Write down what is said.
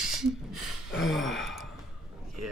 Yeah.